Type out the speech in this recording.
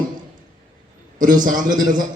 ഒരു സ്വാതന്ത്ര്യദിന.